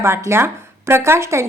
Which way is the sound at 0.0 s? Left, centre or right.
Right.